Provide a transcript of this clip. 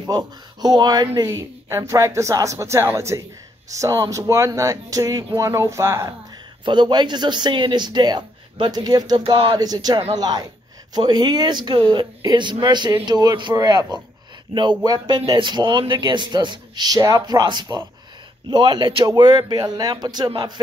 Who are in need and practice hospitality. Psalms 119, 105. For the wages of sin is death, but the gift of God is eternal life. For he is good, his mercy endured forever. No weapon that's formed against us shall prosper. Lord, let your word be a lamp unto my feet.